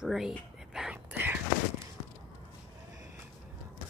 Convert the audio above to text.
Right back there.